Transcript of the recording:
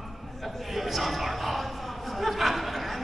It sounds hard.